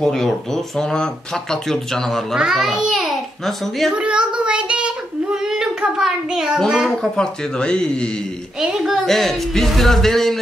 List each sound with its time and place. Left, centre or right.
0.0 s speech: centre
2.3 s a child's voice: centre
3.4 s speech: centre
3.9 s speech: right
5.3 s speech: centre
7.2 s speech: left
8.7 s a child's voice: centre
9.0 s speech: centre